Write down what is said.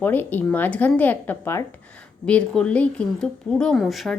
পরে এই মাঝখান দিয়ে একটা পার্ট বের করলেই কিন্তু পুরো মশার।